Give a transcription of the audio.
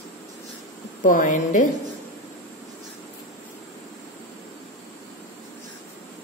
Point.